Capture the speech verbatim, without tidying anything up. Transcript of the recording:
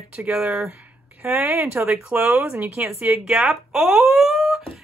Together, okay, until they close and you can't see a gap. Oh,